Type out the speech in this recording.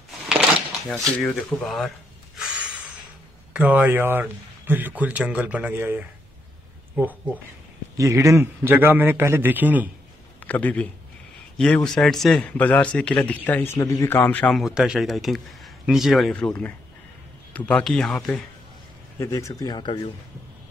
यहाँ से व्यू देखो बाहर, क्या यार बिल्कुल जंगल बना गया ये। ओह ओह, ये हिडन जगह मैंने पहले देखी नहीं कभी भी। ये उस साइड से बाज़ार से किला दिखता है, इसमें अभी भी काम शाम होता है शायद, I think नीचे वाले फ्लोर में। तो बाकी यहाँ पे ये देख सकते हो यहाँ का व्यू।